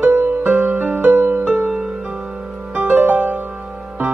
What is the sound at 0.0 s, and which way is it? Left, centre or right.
Music, right.